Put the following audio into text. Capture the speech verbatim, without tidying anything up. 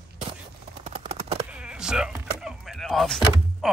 Zo, met af.